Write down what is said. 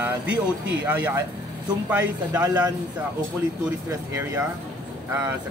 DOT, sumpay sa dalan sa hopefully tourist rest area sa.